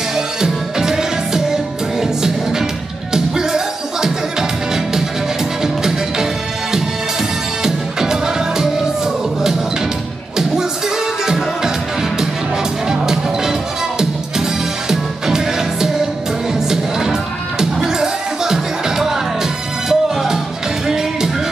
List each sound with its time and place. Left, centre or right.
0.1 s music: centre
7.6 s music: centre
11.2 s music: centre
12.8 s music: centre